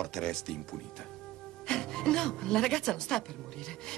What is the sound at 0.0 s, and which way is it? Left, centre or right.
Speech, centre.